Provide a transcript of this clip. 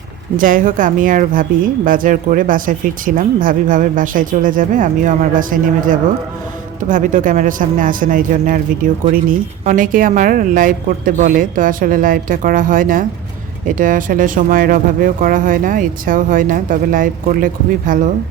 যাই হোক, আমি আর ভাবি বাজার করে বাসায় ফিরছিলাম। ভাবি ভাবির বাসায় চলে যাবে, আমিও আমার বাসায় নেমে যাব। তো ভাবি তো ক্যামেরার সামনে আসে না, এই জন্য আর ভিডিও করিনি। অনেকে আমার লাইভ করতে বলে, তো আসলে লাইভটা করা হয় না। এটা আসলে সময়ের অভাবেও করা হয় না, ইচ্ছাও হয় না। তবে লাইভ করলে খুবই ভালো।